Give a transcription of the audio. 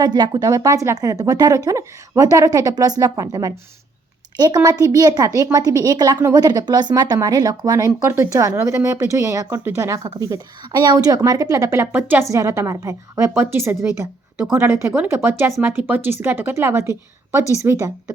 જ લાખ, તો હવે 5 લાખ થાય, તો વધારો થયો ને? વધારો થાય તો પ્લસ લખવાનું તમારે. એકમાંથી બે થાય તો એકમાંથી બે, 1 લાખનો વધારે તો પ્લસમાં તમારે લખવાનો. એમ કરતું જ જવાનું. હવે તમે આપણે જોઈએ, અહીંયા કરતું જવાનું આખા વિગત. અહીંયા હું જોઈએ કે મારે કેટલા હતા પહેલાં? 50,000 હતા મારા ભાઈ, હવે 25 જ વધ્યા, તો ઘટાડો થઈ ગયો ને કે 50માંથી 25 ગયા તો કેટલા વધે? 25 વધ્યા. તો.